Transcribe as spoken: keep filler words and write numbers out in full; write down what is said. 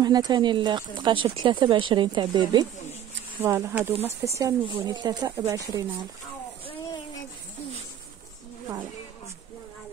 هنا تاني التقاشر ثلاثة بعشرين تاع bébé. Voilà، هادو ما spécial nouveau-né، ثلاثة بعشرين ألف. Voilà.